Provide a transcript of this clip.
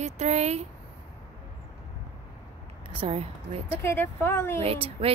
Three. Sorry, wait. It's okay, they're falling. Wait, wait.